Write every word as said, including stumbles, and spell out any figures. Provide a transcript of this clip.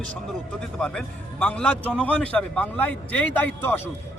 সুন্দর উত্তর দিতে পারবেন। বাংলার জনগণ হিসাবে বাংলায় যেই দায়িত্ব আসুক।